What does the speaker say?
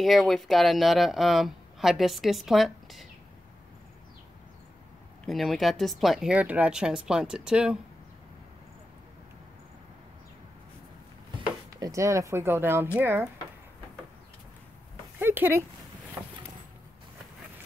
Here we've got another hibiscus plant. And then we got this plant here that I transplanted too. And then if we go down here, hey kitty.